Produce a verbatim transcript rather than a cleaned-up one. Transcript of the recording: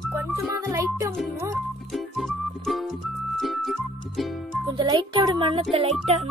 கொஞ்சமாக தான் லைட்டாக மூடணும். கொஞ்சம் லைட்டாக அப்படி மண்ணத்தை லைட்டாக.